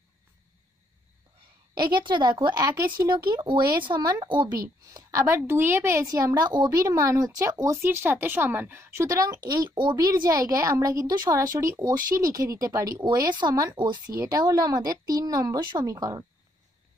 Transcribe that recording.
এক্ষেত্রে দেখো একে ছিল কি ও এ সমান ওবি, আবার দুইয়ে পেয়েছি আমরা ওবির মান হচ্ছে ওসির সাথে সমান। সুতরাং এই ওবির জায়গায় আমরা কিন্তু সরাসরি ওসি লিখে দিতে পারি, ও এ সমান ওসি। এটা হলো আমাদের 3 নম্বর সমীকরণ।